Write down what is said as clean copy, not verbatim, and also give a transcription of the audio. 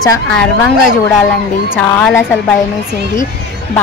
అర్వంగా చూడాలండి, చాలా అసలు భయం వేసింది.